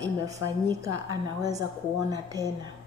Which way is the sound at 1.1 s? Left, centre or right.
Centre.